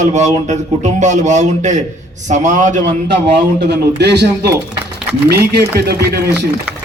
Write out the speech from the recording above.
బాగుంటుంది, కుటుంబాలు బాగుంటే సమాజం అంతా బాగుంటుంది అన్న ఉద్దేశంతో మీకే పెద్ద పీఠం వేసింది.